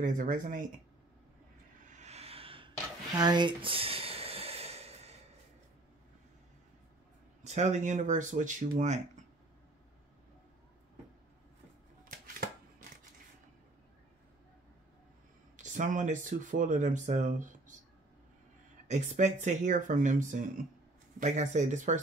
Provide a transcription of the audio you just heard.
Does it resonate? All right. Tell the universe what you want. Someone is too full of themselves. Expect to hear from them soon. Like I said, this person